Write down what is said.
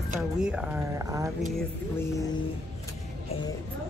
So we are obviously at